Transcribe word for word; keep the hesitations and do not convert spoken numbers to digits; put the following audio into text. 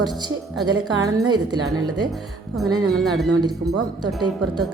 കുറച്ച് അകലെ കാണുന്ന വിധത്തിലാണുള്ളത്. അപ്പോൾ അങ്ങനെ ഞങ്ങൾ നടന്നുകൊണ്ടിരിക്കുമ്പോൾ തൊട്ട ഇപ്പുറത്തൊക്കെ.